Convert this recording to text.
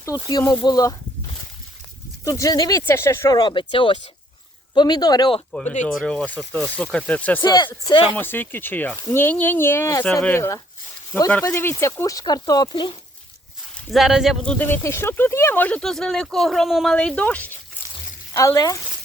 Тут йому було. Тут же дивіться ще, що робиться. Ось. Помідори, о, подивіться. Помідори у вас, ото, слухайте, це самосійки чи як? Ні, ні, ні, Це ви- садила. Ну, Ось подивіться, кущ картоплі. Зараз я буду дивитися, що тут є. Може, то з великого грому малий дощ. Але.